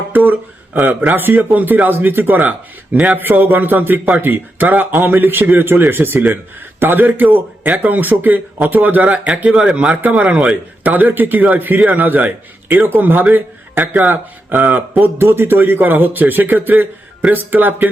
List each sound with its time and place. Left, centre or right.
0.1 s a sound: right
0.8 s a man's voice: right
9.5 s speech: centre
9.7 s speech: right
10.8 s a man's voice: right